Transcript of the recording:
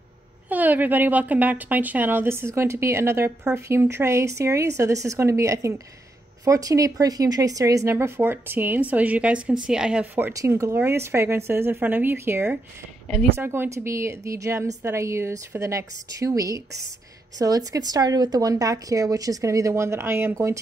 Hello everybody, welcome back to my channel. This is going to be another perfume tray series. So this is going to be, I think, 14-day perfume tray series number 14. So as you guys can see, I have 14 glorious fragrances in front of you here. And these are going to be the gems that I used for the next 2 weeks. So let's get started with the one back here, which is going to be the one that I am going to